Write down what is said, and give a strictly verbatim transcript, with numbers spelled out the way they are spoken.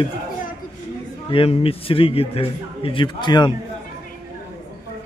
ये मिस्री गिद्ध है, इजिप्शियन।